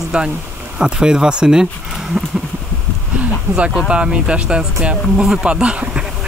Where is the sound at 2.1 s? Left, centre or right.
Right.